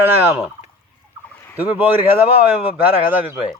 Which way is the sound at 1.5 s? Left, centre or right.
Right.